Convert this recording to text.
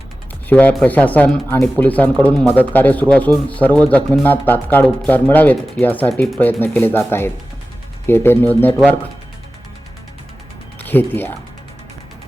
शिवाय प्रशासन आणि पोलिसांकडून मदतकार्य सुरू असून सर्व जखमींना तात्काळ उपचार मिळावेत यासाठी प्रयत्न केले जात आहेत. K10 news network, Khetia.